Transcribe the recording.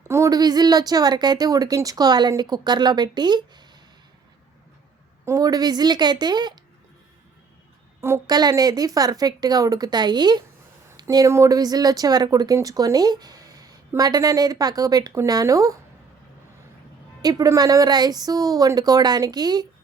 3 విజిల్లు వచ్చే వరకు అయితే ఉడికించుకోవాలండి కుక్కర్లో పెట్టి. 3 విజిల్కైతే ముక్కలు అనేది పర్ఫెక్ట్గా ఉడుకుతాయి. నేను 3 విజిల్లు వచ్చే వరకు ఉడికించుకొని మటన్ అనేది పక్కకు పెట్టుకున్నాను. ఇప్పుడు మనం రైసు వండుకోవడానికి.